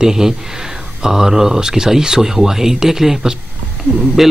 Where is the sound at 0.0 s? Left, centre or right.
Centre.